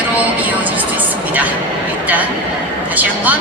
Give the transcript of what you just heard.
이어질 수 있습니다. 일단 다시 한번.